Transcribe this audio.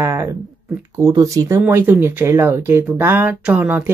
Kuv tus txiv twb muaj ib tug niam tsev lawm ces tus dab tsog no thiaj.